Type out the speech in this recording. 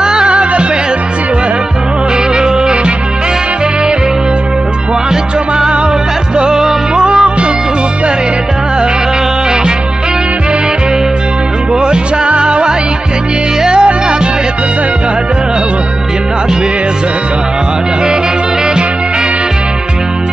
አገር ቤት ሲወጡ እንኳን ጮማው ቀርቶ ሙክቱ በሬዳው እንጎቻዋ ይገኝ የእናት ቤት ዘንጋዳው፣ የእናት ቤት ዘንጋዳው።